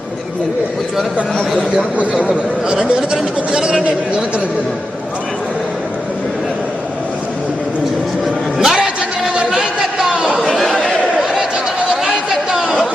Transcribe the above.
రండి, వెనక రండి, కొద్దిగా వెనక రండి. నారా చంద్రబాబు నాయకత్వం, నారా చంద్రబాబు నాయకత్వం.